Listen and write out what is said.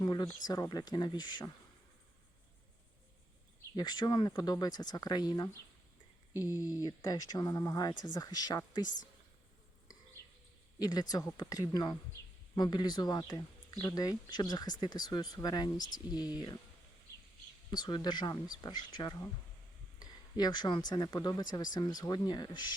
Люди це роблять і навіщо? Якщо вам не подобається ця країна і те, що вона намагається захищатись, і для цього потрібно мобілізувати людей, щоб захистити свою суверенність і свою державність в першу чергу. І якщо вам це не подобається, ви з цим не згодні,